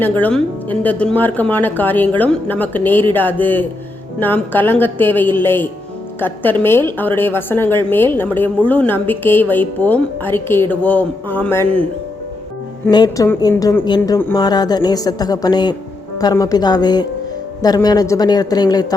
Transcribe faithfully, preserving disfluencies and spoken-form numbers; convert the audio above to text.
எந்த துன்மார்க்கமான காரியங்களும் நமக்கு நேரிடாது. நாம் கலங்க தேவையில்லை. கர்த்தர் மேல், அவருடைய வசனங்கள் மேல் நம்முடைய முழு நம்பிக்கையை வைப்போம், அறிக்கையிடுவோம். ஆமென். நேற்றும் இன்றும் என்றும் மாறாத நேச தகப்பனே, பரமபிதாவே, தர்மையான ஜெப நேரத்தில் எங்களை.